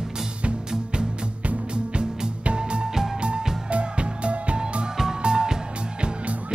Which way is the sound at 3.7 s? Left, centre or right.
Right.